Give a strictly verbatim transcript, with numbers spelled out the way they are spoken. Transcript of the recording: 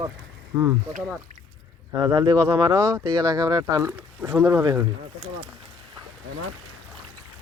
হুম, হ্যাঁ, জাল দিয়ে কথা মারো, তে গেলে একেবারে টান সুন্দরভাবে হবে।